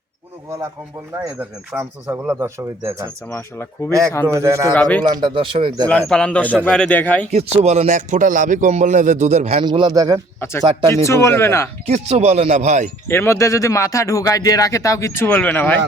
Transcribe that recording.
কোনো গলা কম্বল নাই, এই দেখেন চামচুচাগুলো দর্শক দেখান। আচ্ছা মাশাআল্লাহ, খুবই একদম শান্তশিষ্ট গাভী। উলানটা দর্শক দেখান। উলান পালান দর্শক বাইরে দেখাই। কিচ্ছু বলে না, এক ফোঁটা লাভই কম্বল না। দুধের ভ্যানগুলো দেখেন। আচ্ছা, কিচ্ছু চারটা নিপুল দেখেন। বলবে না। কিচ্ছু বলে না ভাই। এর মধ্যে যদি মাথা ঢুকাই দিয়ে রাখে তাও কিচ্ছু বলবে না ভাই।